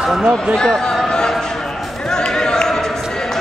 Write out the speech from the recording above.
One up, Jacob.